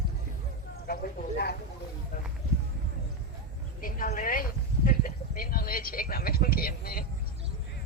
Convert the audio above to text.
เราไปดูหน้าที่มัน ปริ้นเอาเลย ปริ้นเอาเลยเช็คนะไม่ต้องเขียนเลย